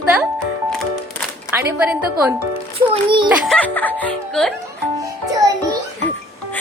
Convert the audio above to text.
आणेपर्यंत कोण? सोनी. कोण? सोनी.